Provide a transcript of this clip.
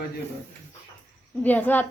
ભેંસો.